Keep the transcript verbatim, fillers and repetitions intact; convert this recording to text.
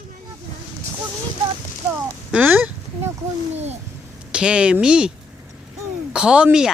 거미 났어. 응? 나 거미. 개미? 응. 거미야.